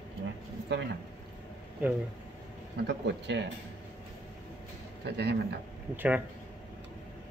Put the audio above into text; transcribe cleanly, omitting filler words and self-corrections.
เห็นไหมมันก็ไม่ดับ เออ มันต้องกดแช่ ถ้าจะให้มันดับ ใช่ไหม